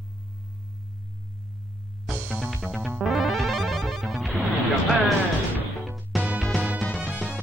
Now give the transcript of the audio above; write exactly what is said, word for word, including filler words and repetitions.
Japan.